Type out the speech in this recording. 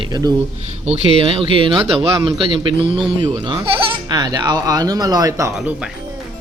ก็ดูโอเคไหมโอเคเนาะแต่ว่ามันก็ยังเป็นนุ่มๆอยู่เนาะเดี๋ยวเอาเนื้อมาลอยต่อลูกไป